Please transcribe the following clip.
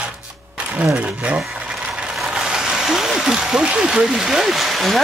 There you go. She's pushing pretty good. And